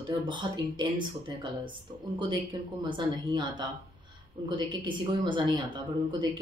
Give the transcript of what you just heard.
होते हैं और बहुत इंटेंस होते हैं कलर्स, तो उनको देख के उनको मज़ा नहीं आता, उनको देख के किसी को भी मज़ा नहीं आता, बट उनको देख के।